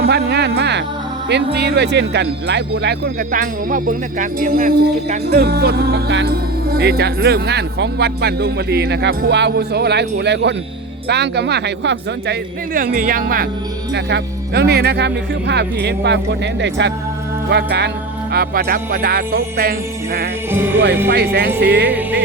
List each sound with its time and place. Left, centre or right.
0.0 s speech: right
3.3 s speech: right
20.5 s music: centre
21.3 s speech: right
21.8 s music: centre